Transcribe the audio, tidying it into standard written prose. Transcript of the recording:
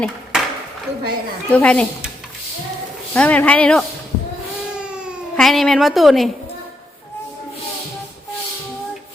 นี่ คือไผน่ะ ดูไผนี่ เออแม่นไผนี่ลูก ไผนี่แม่นว่าตู้นี่